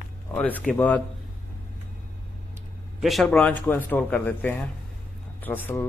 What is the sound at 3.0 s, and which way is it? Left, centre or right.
Speech, centre.